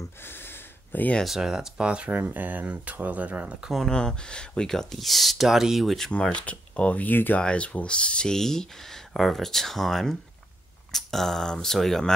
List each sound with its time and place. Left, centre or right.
0.2 s a sound: left
1.2 s speech: centre
2.0 s speech: right
3.8 s speech: centre
6.4 s speech: left
7.3 s speech: left; by 12.1 s centre